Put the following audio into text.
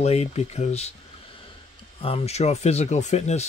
Blade because I'm sure physical fitness